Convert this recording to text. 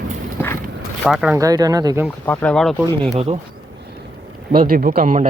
પાકડાને ગાઈડા નથી, કેમ કે પાકડા વાળો તોડી નાખ્યો હતો. બધી ભૂકા મંડાઈ.